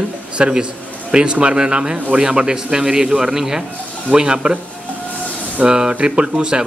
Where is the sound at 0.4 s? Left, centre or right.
Right.